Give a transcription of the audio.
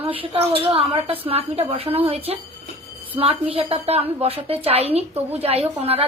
সমস্যাটা হলো, আমার একটা স্মার্ট মিটার বসানো হয়েছে। স্মার্ট মিটারটা আমি বসাতে চাইনি, তবু যাই হোক ওনারা।